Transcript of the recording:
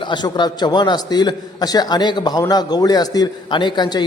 अशोकराव चव्हाण असतील, असे अनेक भावना गवळी असतील, अनेकांच्या.